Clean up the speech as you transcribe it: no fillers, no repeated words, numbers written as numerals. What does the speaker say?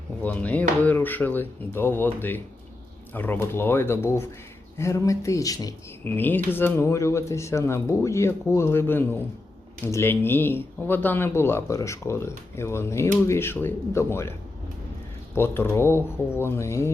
Вони вирушили до води. Робот Ллойда був герметичний і міг занурюватися на будь-яку глибину. Для Нії вода не була перешкодою, і вони увійшли до моря. Потроху вони